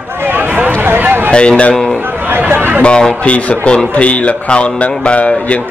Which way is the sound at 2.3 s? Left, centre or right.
Right.